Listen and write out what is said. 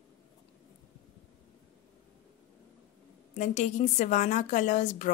Then taking Sivanna Colors